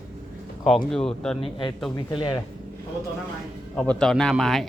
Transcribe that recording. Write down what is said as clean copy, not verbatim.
ของอยู่ตอนนี้ไอ้ตรงนี้เขาเรียกอะไร อบตหน้าไม้ อบตหน้าไม้